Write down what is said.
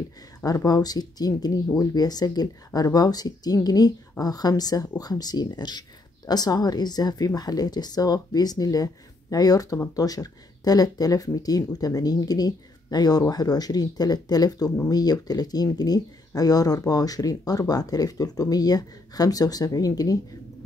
64 جنيه، والبيع سجل 64 جنيه 55 قرش. أسعار الذهب في محلات الصاغة بإذن الله: عيار 18 3280 جنيه، عيار 21 3830 جنيه، عيار 24 4375 جنيه.